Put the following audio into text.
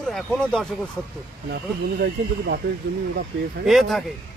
এখনো 10 একর 70। মানে আপনি বলতে চাইছেন যদি বাপের জমি ওরা পেয়ে থাকে। পেয়ে থাকে।